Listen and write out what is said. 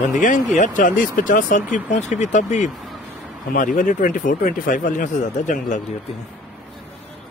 बंदियाँ इनकी यार 40-50 साल की पहुंच के भी तब भी हमारी वाली 24-25 वालियों से ज़्यादा जंग लग रही होती है।